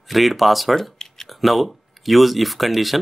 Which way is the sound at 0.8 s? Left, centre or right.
Centre.